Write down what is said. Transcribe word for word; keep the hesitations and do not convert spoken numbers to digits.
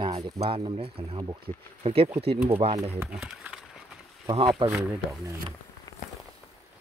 หน้าจากบ้านนำเด้อคันเฮาบ่เก็บคันเก็บคุทิศมันบ่บานเลยเห็ดนะ เพราะเฮาเอาไปบ่ได้ดอกนึง.